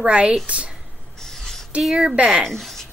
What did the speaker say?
Write, Dear Ben.